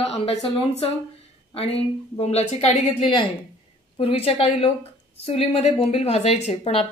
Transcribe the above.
आंब्याचं लोणचं आणि बोंबलाची काडी घेतलेली आहे. पूर्वीच्या काळी लोक चुलीमध्ये बोंबील भाजायचे, पण आता.